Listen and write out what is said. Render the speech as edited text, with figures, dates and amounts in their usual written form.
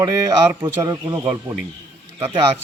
পরে আর প্রচারের কোনো গল্প নেই। তাতে।